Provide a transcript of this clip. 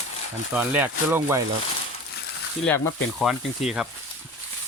ขั้นตอนแรกคือลงไว้แล้ว ที่แรกมาเป็นค้อนจังซี่ครับ